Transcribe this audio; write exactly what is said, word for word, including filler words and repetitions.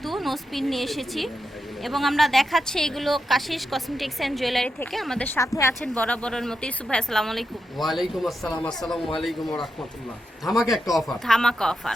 Nose pin নিয়ে এসেছি এবং আমরা দেখাচ্ছি এগুলো কাশিস cosmetics and jewellery থেকে। আমাদের সাথে আছেন বরাবরের মতো ইউসুফ ভাই, আসসালামু আলাইকুম। ওয়ালাইকুম আসসালাম, আসসালামু আলাইকুম রহমতুল্লাহ। ধামাকা একটা অফার। ধামাকা অফার।